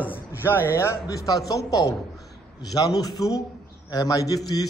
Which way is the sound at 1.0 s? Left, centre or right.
Left.